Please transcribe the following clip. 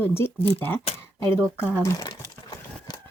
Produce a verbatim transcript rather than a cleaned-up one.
ಒಂಜಿ ದೀತೆ. ಐಡ್ದ್ ಬೊಕ್ಕ.